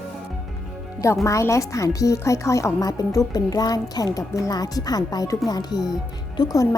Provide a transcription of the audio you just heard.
ดอกไม้และสถานที่ค่อยๆ ออกมาเป็นรูปเป็นร่างแข่งกับเวลาที่ผ่านไปทุกนาที ทุกคนมา